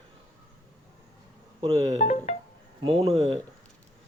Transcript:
ஒரு 3.